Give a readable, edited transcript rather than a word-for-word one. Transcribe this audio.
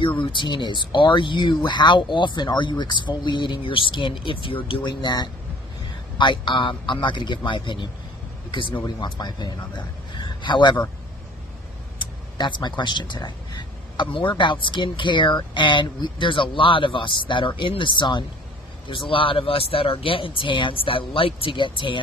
Your routine is. How often are you exfoliating your skin if you're doing that? I'm not going to give my opinion because nobody wants my opinion on that. However, that's my question today. More about skincare, and there's a lot of us that are in the sun. There's a lot of us that are getting tans, that like to get tan.